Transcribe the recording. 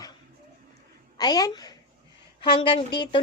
Ayan. Hanggang dito.